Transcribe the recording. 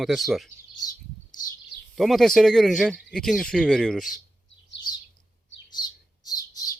Domates var. Domatesleri görünce ikinci suyu veriyoruz.